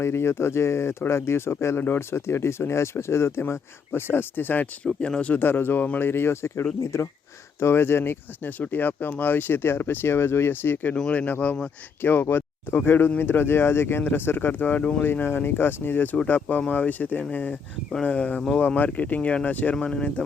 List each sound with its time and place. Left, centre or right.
0.0 s speech: left
4.9 s speech: centre; by 10.9 s left
10.9 s speech: centre